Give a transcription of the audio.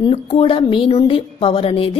కూడా మీ నుండి పవర్ అనేది.